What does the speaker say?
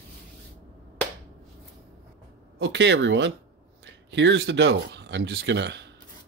Okay, everyone, here's the dough. I'm just gonna